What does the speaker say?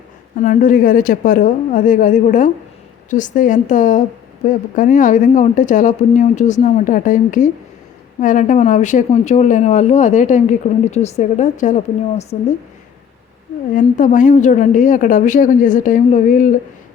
నండూరి గారే చెప్పారు. అది కూడా చూస్తే ఎంత కానీ ఆ విధంగా ఉంటే చాలా పుణ్యం చూసినామంటే ఆ టైంకి. ఎలాంటే మనం అభిషేకం చూడలేని వాళ్ళు అదే టైంకి ఇక్కడ ఉండి చూస్తే కూడా చాలా పుణ్యం వస్తుంది. ఎంత మహిమ చూడండి, అక్కడ అభిషేకం చేసే టైంలో వీళ్ళు.